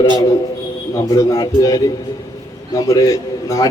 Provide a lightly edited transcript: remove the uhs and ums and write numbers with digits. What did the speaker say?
നമ്മുടെ നാട്ടുകാർ, നമ്മുടെ നാട്.